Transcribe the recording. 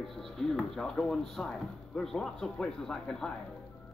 This is huge. I'll go inside. There's lots of places I can hide.